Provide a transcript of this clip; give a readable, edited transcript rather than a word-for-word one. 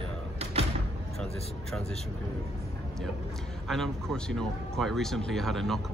Transition period. Yeah, and of course, you know, quite recently you had a knock.